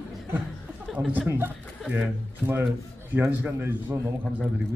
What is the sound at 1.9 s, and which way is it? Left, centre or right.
Speech, right.